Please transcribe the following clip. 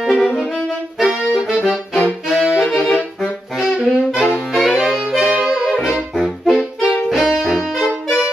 (no speech)